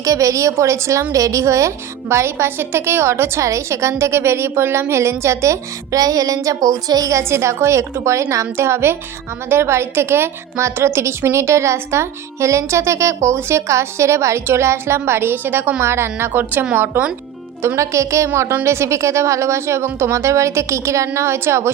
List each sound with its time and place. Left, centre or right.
0.0 s a woman's voice: right
7.2 s a woman's voice: right